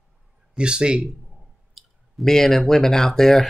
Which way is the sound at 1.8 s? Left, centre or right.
Centre.